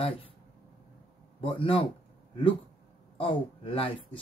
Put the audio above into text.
Life. But now, look how life is.